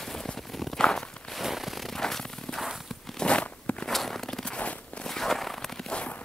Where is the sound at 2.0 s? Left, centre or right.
Centre.